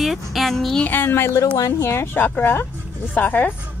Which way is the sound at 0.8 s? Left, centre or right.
Left.